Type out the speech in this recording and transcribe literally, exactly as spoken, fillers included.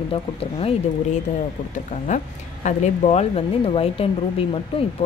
தான் கொடுத்துருக்காங்க. இது ஒரே இதை கொடுத்துருக்காங்க. அதிலே பால் வந்து இந்த ஒயிட் அண்ட் ரூபி மட்டும் இப்போ.